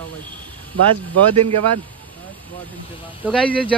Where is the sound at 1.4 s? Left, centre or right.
Right.